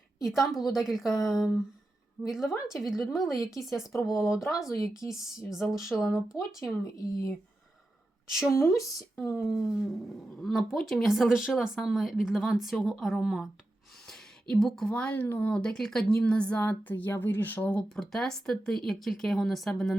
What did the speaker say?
І там було декілька відливантів від Людмили, якісь я спробувала одразу, якісь залишила на потім, і чомусь на потім я залишила саме відливант цього аромату. І буквально декілька днів назад я вирішила його протестити, як тільки я його на себе.